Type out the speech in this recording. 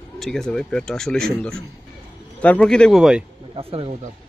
ঠিক আছে ভাই, পেয়ারটা আসলেই সুন্দর। তারপর কি দেখবো ভাই? কাজ করা কবুতর।